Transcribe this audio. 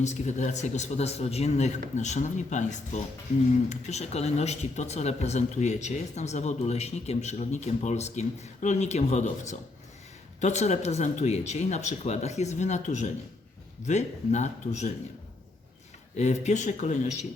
Federacja Gospodarstw Rodzinnych. Szanowni Państwo, w pierwszej kolejności to, co reprezentujecie, jestem z zawodu leśnikiem, przyrodnikiem polskim, rolnikiem, hodowcą. To, co reprezentujecie i na przykładach, jest wynaturzeniem. Wynaturzeniem. W pierwszej kolejności.